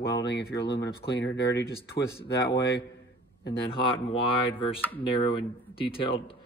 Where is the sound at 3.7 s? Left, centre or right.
Left.